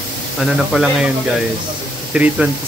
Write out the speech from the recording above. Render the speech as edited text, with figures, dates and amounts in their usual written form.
Ano na pala ngayon, guys? 3:26.